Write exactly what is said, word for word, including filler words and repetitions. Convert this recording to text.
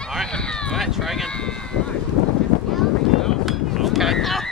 All right, go ahead, try again. Okay.